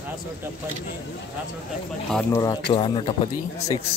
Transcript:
610, 610, 6.